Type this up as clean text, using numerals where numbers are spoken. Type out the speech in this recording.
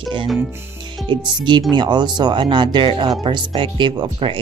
And it's give me also another perspective of creating.